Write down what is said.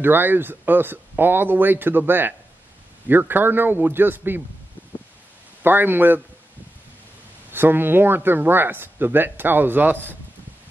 Drives us all the way to the vet. Your cardinal will just be fine with some warmth and rest, the vet tells us.